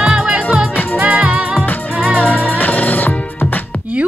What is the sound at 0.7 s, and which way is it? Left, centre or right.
Music, left.